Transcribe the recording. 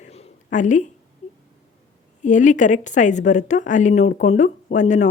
ಅಲ್ಲಿ ಎಲ್ಲಿ correct size ಬರುತ್ತೋ ಅಲ್ಲಿ ನೋಡಿಕೊಂಡು ಒಂದು.